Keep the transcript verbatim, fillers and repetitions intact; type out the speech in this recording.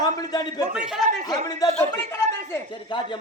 ஆம்பளை தாண்டி பெருசு. பொம்பளை தலை பெருசு. ஆம்பளை தான் பெருசு. பொம்பளை தலை பெருசு. சரி, காட்டு.